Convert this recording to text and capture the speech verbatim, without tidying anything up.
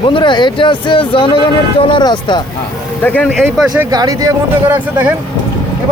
বন্ধুরা, এটা হচ্ছে জনগণের চলার রাস্তা। দেখেন এই পাশে গাড়ি দিয়ে বন্ধ করে রাখছে, দেখেন।